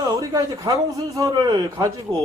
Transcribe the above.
우리가 이제 가공 순서를 가지고.